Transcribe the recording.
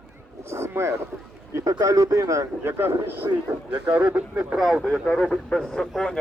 В смерть. І така людина, яка грішить, яка робить неправду, яка робить беззаконня,